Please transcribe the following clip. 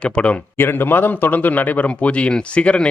2 மாதம் தொடர்ந்து நடைபெறும் பூஜையின் சிகர